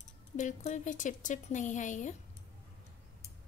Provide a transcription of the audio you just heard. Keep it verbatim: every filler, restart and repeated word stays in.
बिल्कुल भी चिपचिप नहीं है ये।